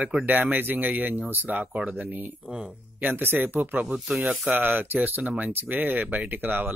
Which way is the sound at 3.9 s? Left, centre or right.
Centre.